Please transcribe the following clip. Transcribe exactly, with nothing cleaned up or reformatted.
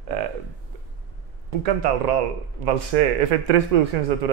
Eh, puc cantar el rol, me'l sé, he fet tres produccions de.